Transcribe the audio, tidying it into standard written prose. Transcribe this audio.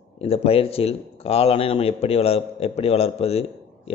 இந்த பயிற்சியில் காளானை நம்ம எப்படி வளர்ப்பது?